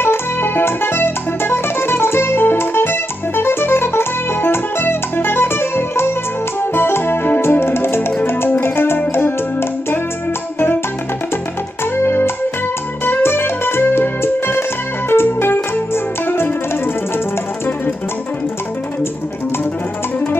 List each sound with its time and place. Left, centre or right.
0.0 s music: left
12.0 s music: left